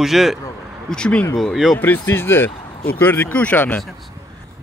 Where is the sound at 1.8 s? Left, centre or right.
Left.